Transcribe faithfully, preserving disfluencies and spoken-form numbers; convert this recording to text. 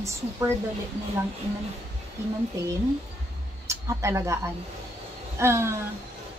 Super dali nilang i-maintain at alagaan. Uh,